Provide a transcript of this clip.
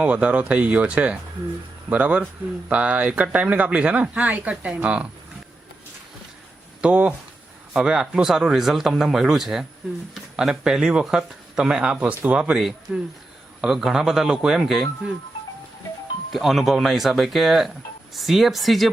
વધારો થઈ ગયો છે, બરાબર? તો આ એક જ ટાઈમની કાપલી છે ને? હા, એક જ ટાઈમ. હા, તો હવે આટલું સારું રિઝલ્ટ તમને મળ્યું છે અને પહેલી વખત તમે આ વસ્તુ વાપરી. હવે ઘણા બધા લોકો એમ કે અનુભવના હિસાબે કે સીએફસી જે